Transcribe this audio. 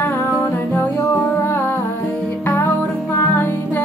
I know you're right. Out of mind.